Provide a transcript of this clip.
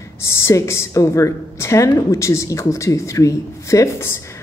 6 over 10, which is equal to 3/5.